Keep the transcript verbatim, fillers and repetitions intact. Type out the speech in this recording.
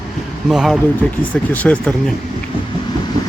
Нагадують якісь такі шестерні.